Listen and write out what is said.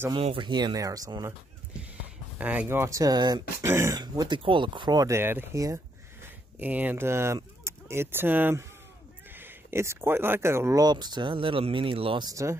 I'm over here in Arizona. I got what they call a crawdad here, and it's quite like a lobster, a little mini lobster.